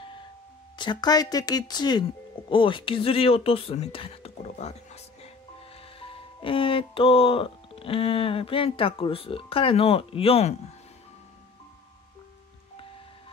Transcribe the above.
社会的地位を引きずり落とすみたいなところがありますね。ペンタクルス、彼の4。